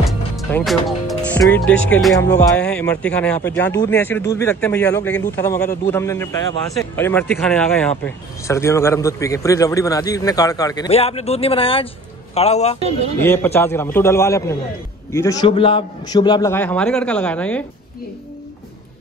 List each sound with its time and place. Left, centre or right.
0.4 s a man's voice: centre; by 12.9 s left
13.2 s a man's voice: centre